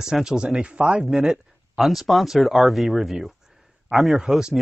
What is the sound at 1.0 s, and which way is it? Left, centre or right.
Speech, centre.